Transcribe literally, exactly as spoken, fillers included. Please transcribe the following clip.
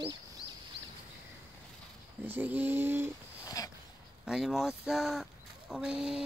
이 새끼 많이 먹었어? 어메.